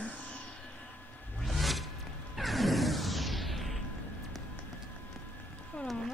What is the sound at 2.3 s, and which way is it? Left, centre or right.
Music, centre.